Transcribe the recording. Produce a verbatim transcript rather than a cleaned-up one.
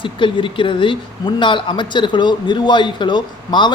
சிக்கல் இருக்கிறது. முன்னாள் அமைச்சர்களோ நிர்வாகிகளோ மாவட்ட.